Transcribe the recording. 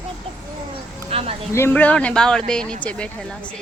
લીમડો અને બાવળ બે નીચે બેઠેલા છે.